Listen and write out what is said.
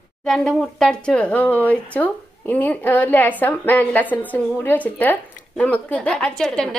രണ്ട് മുട്ട അടിച്ച് ഒഴിച്ചു. ഇനി ലേശം വാനില എസൻസും കൂടി വെച്ചിട്ട് നമുക്കിത് അടിച്ചെടുത്തിട്ടുണ്ട്.